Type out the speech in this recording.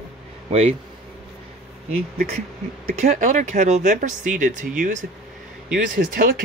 Wait. The Elder Kettle then proceeded to use his telekinesis.